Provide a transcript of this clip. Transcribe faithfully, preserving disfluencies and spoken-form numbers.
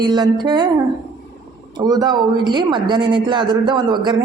ಇಲ್ಲ ಅಂಥೇಳಿ ಉಳ್ದಾವು ಇಡ್ಲಿ. ಮಧ್ಯಾಹ್ನ ಏನೈತಿಲ್ಲ, ಅದ್ರದ್ದು ಒಂದು ಒಗ್ಗರಣೆ.